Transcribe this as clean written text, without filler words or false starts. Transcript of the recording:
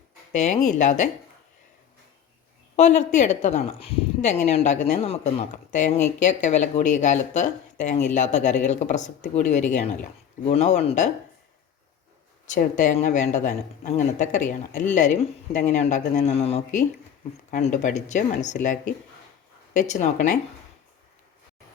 തേങ്ങയില്ലാതെ പുലർത്തിയെടുത്തതാണ്. ഇതെങ്ങനെ ഉണ്ടാക്കുന്നതെന്ന് നമുക്ക് നോക്കാം. തേങ്ങയ്ക്കൊക്കെ വില കൂടിയ കാലത്ത് തേങ്ങയില്ലാത്ത കറികൾക്ക് പ്രസക്തി കൂടി വരികയാണല്ലോ. ഗുണമുണ്ട്, തേങ്ങ വേണ്ടതാനും. അങ്ങനത്തെ കറിയാണ്. എല്ലാവരും ഇതെങ്ങനെ ഉണ്ടാക്കുന്നതെന്നൊന്ന് നോക്കി കണ്ടു പഠിച്ച് മനസ്സിലാക്കി വെച്ച് നോക്കണേ.